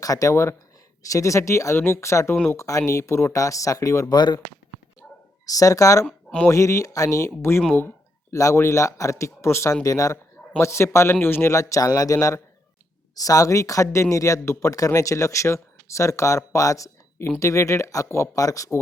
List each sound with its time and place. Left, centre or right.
0.0 s a man's voice: left
4.1 s speech: left
5.0 s a sound: centre
5.5 s speech: left
7.3 s a man's voice: left
8.3 s speech: left
9.8 s speech: left
10.6 s a man's voice: left
11.5 s speech: left